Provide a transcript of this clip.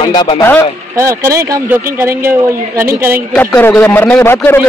अंडा बना है। करें काम, जॉगिंग करेंगे, वही रनिंग करेंगे। कब करोगे? जब मरने के बाद करोगे?